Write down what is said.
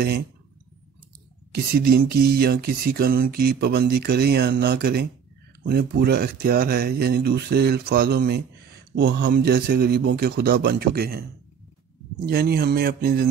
रहें, किसी दीन की या किसी कानून की पाबंदी करें या ना करें, उन्हें पूरा इख्तियार है। यानी दूसरे अल्फाजों में वो हम जैसे गरीबों के खुदा बन चुके हैं। यानी हमें अपनी।